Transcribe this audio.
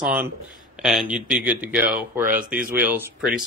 On and you'd be good to go, whereas these wheels, pretty